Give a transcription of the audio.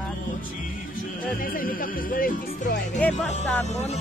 Ne znaju ni kako izgledaju ti strojevi. E, baš tako, oni.